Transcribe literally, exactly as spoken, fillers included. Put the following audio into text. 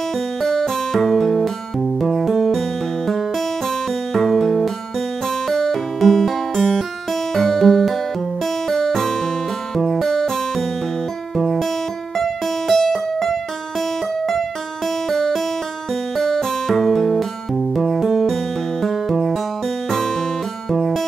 (no speech)